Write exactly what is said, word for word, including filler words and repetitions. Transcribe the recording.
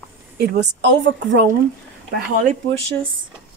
It was overgrown by holly bushes.